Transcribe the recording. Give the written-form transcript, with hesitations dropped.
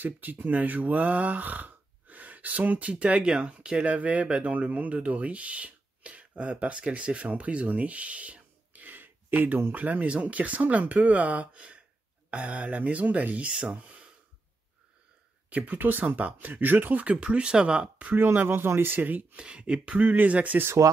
Ses petites nageoires. Son petit tag qu'elle avait dans le monde de Dory, parce qu'elle s'est fait emprisonner. Et donc la maison qui ressemble un peu à la maison d'Alice, qui est plutôt sympa. Je trouve que plus ça va, plus on avance dans les séries, et plus les accessoires.